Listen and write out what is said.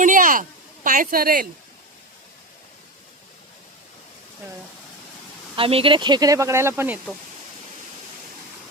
या, पाय सरेल. आम्ही इकडे खेकडे पकडायला पण येतो.